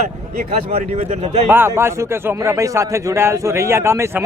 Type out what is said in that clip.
એ ખાસ મારી નિવેદન છે. જય હિન્દ, જય બા, શું કહેશો? અમરાભાઈ સાથે જોડાયેલ છો રૈયા ગામે.